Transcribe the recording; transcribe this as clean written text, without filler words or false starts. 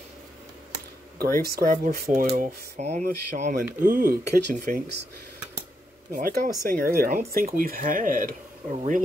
Grave Scrabbler foil, Fauna Shaman. Ooh, Kitchen Finks. Like I was saying earlier, I don't think we've had a really